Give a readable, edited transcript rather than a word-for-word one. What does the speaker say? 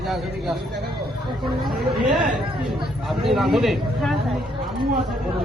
আপনি রাঁধুনি? হ্যাঁ স্যার।